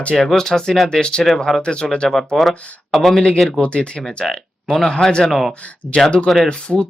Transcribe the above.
5ই August Hasina দেশ ছেড়ে ভারতে চলে যাবার পর আওয়ামী লীগের গতি থেমে যায়। মনে হয় যেন জাদুকরের ফু।